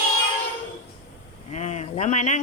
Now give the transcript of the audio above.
แล้วมานั่ง